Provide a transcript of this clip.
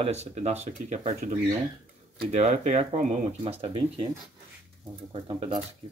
Olha esse pedaço aqui que é a parte do mignon. O ideal é pegar com a mão aqui, mas tá bem quente. Vou cortar um pedaço aqui.